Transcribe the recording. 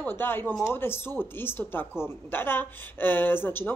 Evo da, imamo ovdje sud isto tako, da, znači.